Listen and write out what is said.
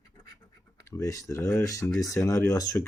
5 lira. Şimdi senaryo az çok.